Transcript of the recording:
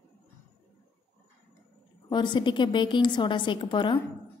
ஒரு சிட்டிக்கை baking soda சேர்க்க போகிறோம்.